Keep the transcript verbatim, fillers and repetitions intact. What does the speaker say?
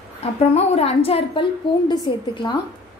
அப்புறமா ஒரு அஞ்சாறு பல் பூண்டு சேர்த்துக்கலாம்.